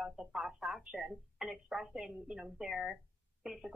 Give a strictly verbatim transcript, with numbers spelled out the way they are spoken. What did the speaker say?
The class action and expressing, you know, their basically.